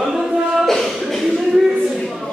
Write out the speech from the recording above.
Pomme de terre,